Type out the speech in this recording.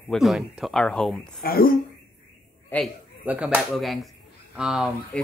We're going to our homes. Hey, welcome back, Logangs.